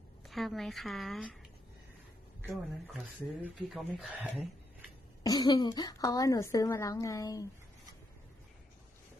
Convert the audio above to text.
ชอบไหมคะ ก็วันนั้นขอซื้อพี่เขาไม่ขาย เพราะว่าหนูซื้อมาแล้วไง